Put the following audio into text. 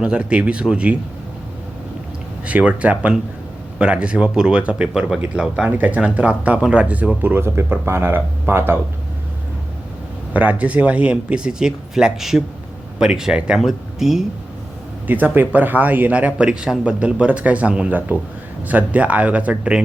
2023 रोजी शेवटचा आपण राज्यसेवा पूर्वचा पेपर बघितला होता आणि त्याच्यानंतर आत्ता आपण राज्यसेवा पूर्वचा पेपर पाहत आहोत. राज्यसेवा ही MPSCची एक फ्लॅगशिप परीक्षा आहे, त्यामुळे तिचा पेपर हा येणाऱ्या परीक्षांबद्दल बरंच काही सांगून जातो. सध्या आयोगाचा ट्रेंड.